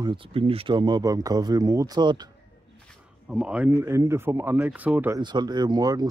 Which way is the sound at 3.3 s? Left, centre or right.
Centre.